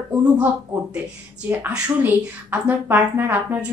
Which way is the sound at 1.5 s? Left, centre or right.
Right.